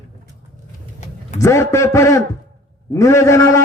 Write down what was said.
जर तोपर्यंत नियोजनाला.